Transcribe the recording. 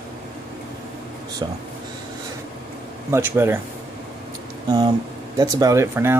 So much better. That's about it for now.